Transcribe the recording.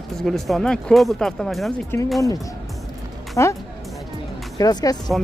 Gulistondan Cobalt avtomashinamiz 2013. Ha? Kraskasi.